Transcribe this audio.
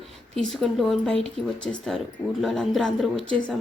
తీసుకుని లోన్ బయటికి వచ్చేస్తారు. ఊర్లో అందరూ వచ్చేసాం.